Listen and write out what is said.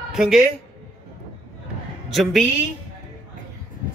경계 준비.